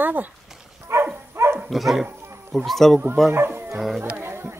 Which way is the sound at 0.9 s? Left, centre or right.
Right.